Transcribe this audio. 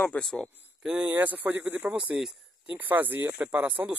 Então, pessoal, essa foi a dica que eu dei para vocês. Tem que fazer a preparação do